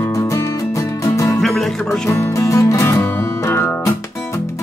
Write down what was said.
Remember that commercial?